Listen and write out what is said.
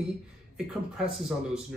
It compresses on those nerves.